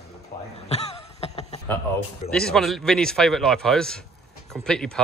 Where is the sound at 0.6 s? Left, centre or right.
Centre.